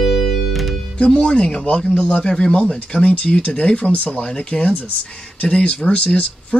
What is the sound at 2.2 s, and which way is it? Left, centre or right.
Speech, centre.